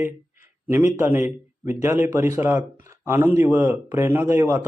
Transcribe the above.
निमित्ताने विद्यालय परिसरात आनंदी व प्रेरणादायी वातावरण.